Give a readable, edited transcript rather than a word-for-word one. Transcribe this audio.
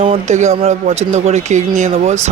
থেকে আমরা পছন্দ করে কেক নিয়ে নেবো।